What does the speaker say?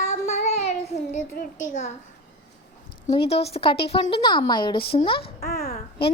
అమ్మ ఏడుస్తుంది తృప్తిగా. మీ దోస్తు కటీఫ్ అంటుంది, ఆ అమ్మాయి ఏడుస్తుందా? ఆ.